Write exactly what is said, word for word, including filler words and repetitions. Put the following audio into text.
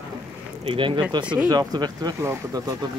Ik denk dat als we dezelfde weg teruglopen, dat dat het